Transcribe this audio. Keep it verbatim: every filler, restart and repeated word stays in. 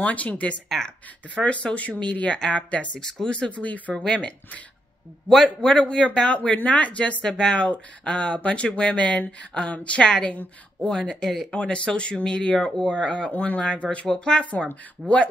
Launching this app, the first social media app that's exclusively for women. What, what are we about? We're not just about uh, a bunch of women um, chatting on a, on a social media or uh, online virtual platform. What